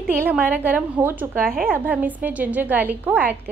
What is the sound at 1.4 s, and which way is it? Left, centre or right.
Speech, right.